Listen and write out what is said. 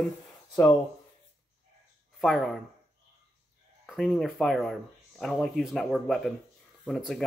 So, firearm. Cleaning their firearm. I don't like using that word weapon when it's a gun.